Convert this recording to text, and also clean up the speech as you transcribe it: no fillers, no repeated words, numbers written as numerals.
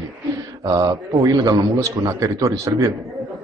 Po ilegalnom ulasku na teritoriju Srbije.